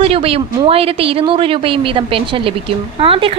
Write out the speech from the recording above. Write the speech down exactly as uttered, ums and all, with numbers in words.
രൂപയും മൂവായിരത്തി ഇരുന്നൂറ് രൂപയും വീതം പെൻഷൻ ലഭിക്കും. ആദ്യ.